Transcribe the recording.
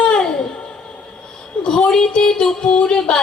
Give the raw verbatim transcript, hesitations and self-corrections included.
ঘড়িতে দুপুর।